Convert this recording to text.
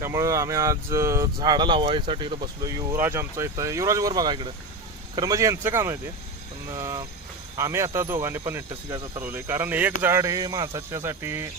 त्यामुळं आम्ही आज झाडं लावायसाठी इथं बसलो. युवराज आमचा इथं, युवराज वर बघा इकडं. खरं म्हणजे यांचं काम आहे ते, पण आम्ही आता दोघांनी पण इंटरेस्ट घ्यायचं ठरवलंय, कारण एक झाड हे माणसाच्यासाठी.